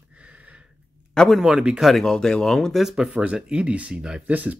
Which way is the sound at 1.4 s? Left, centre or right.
Centre.